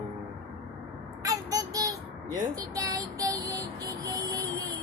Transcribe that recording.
Yeah?